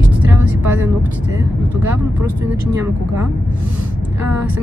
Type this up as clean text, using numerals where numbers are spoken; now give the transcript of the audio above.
Ще трябва да си пазя ногтите до тогава, но просто иначе няма кога.